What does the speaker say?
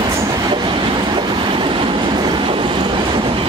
(no speech)